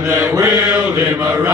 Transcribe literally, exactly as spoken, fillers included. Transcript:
They wheeled him around.